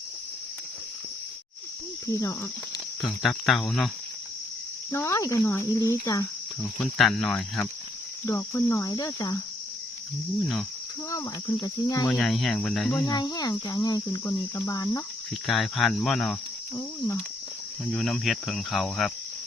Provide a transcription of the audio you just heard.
พี่น้อง เผิ่งตับเต่าเนาะ น้อยก็น้อยอีหลีจ้ะ เผิ่งคุณตันหน่อยครับ ดอกเพิ่นน้อยเด้อจ้ะ อู้เนาะ เพิ่งเอาไว้เพิ่นก็สิใหญ่ บ่ใหญ่แฮงปานใด บ่ใหญ่แฮงจ้ะ ใหญ่ขึ้นกว่านี้ก็บานเนาะ สิกลายพันธุ์บ่เนาะ โอ้ยเนาะ มันอยู่นำเห็ดเผิ่งเขาครับ